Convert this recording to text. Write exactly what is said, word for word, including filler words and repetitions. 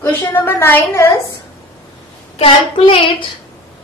Question number nine is calculate.